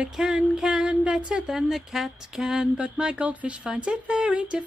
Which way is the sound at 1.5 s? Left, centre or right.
Centre.